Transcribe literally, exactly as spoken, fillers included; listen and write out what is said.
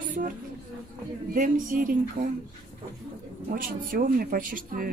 Сорт Дем Зиренька. Очень темный, почти что.